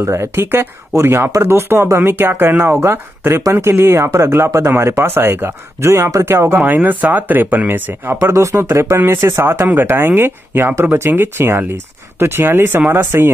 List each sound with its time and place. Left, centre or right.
0.0 s speech: right
6.5 s speech: right
8.2 s speech: right